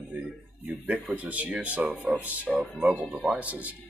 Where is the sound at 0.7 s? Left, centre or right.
Centre.